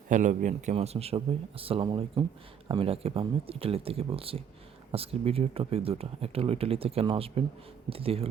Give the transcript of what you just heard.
Hello everyone, কেমন আছেন সবাই? আসসালামু আলাইকুম। আমি রাকিব আহমেদ, ইটালি থেকে বলছি। আজকের ভিডিওর টপিক দুটো, একটা হলো ইটালিতে কেন আসবেন, দ্বিতীয় হলো।